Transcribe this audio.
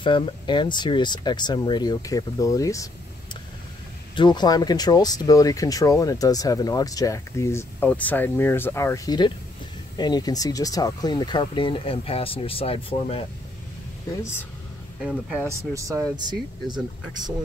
FM and Sirius XM radio capabilities. Dual climate control, stability control, and it does have an aux jack. These outside mirrors are heated, and you can see just how clean the carpeting and passenger side floor mat is. And the passenger side seat is in excellent